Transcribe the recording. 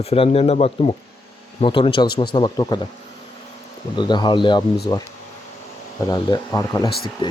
Frenlerine baktım. Motorun çalışmasına baktı, o kadar. Burada da Harley abimiz var. Herhalde arka lastik.